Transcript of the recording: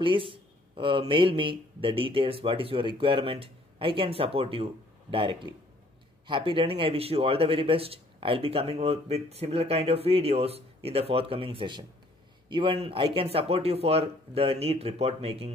Please mail me the details, what is your requirement. I can support you directly. Happy learning. I wish you all the very best. I'll be coming up with similar kind of videos in the forthcoming session. Even I can support you for the neat report making.